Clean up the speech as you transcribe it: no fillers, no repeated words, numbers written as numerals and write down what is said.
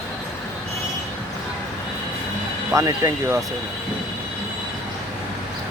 পানির ট্যাঙ্কিও আছে।